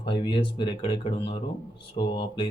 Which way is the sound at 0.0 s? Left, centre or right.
Left.